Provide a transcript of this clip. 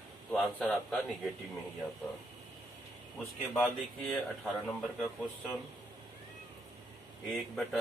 तो आंसर आपका निगेटिव में ही आता। उसके बाद देखिए 18 नंबर का क्वेश्चन, 1 बटा।